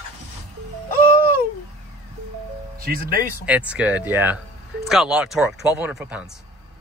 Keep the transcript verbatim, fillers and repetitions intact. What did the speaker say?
Oh! She's a diesel. It's good, yeah. It's got a lot of torque, twelve hundred foot-pounds.